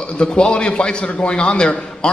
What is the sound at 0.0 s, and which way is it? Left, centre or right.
A man's voice, left.